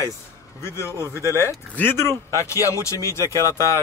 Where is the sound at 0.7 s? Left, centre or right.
Left.